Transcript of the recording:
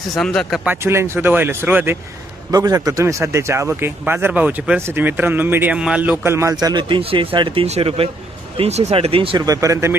समजा का पाचवी लाईन सुद्धा व्हायला सुरुवात आहे. बघू शकता तुम्ही सध्याची आवक आहे. बाजारभावाची परिस्थिती मित्रांनो, मीडियम माल, लोकल माल चालू आहे 300 350 रुपये, 300 350 रुपयेपर्यंत.